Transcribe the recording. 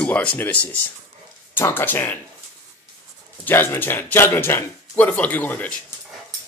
Arch Nemesis. Tonka Chan. Jasmine Chan. Jasmine Chan. Where the fuck you going, bitch?